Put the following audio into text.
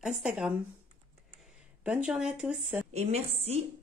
Instagram. Bonne journée à tous et merci.